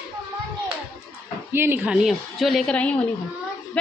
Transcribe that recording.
ये नहीं खानी अब, जो लेकर आई हूँ वो नहीं खानी।